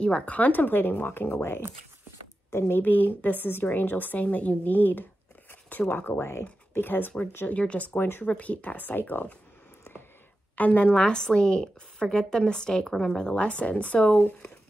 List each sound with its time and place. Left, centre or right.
0.0 s speech: left
2.8 s speech: left
6.1 s speech: left
6.7 s speech: left
7.4 s speech: left
8.0 s speech: left
8.3 s speech: left
10.5 s a woman's voice: left